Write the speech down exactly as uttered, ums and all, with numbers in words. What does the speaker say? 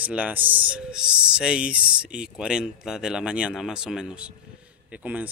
Las seis y cuarenta de la mañana más o menos. He comenzado.